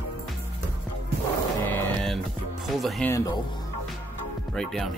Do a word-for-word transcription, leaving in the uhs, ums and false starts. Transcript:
And you pull the handle right down.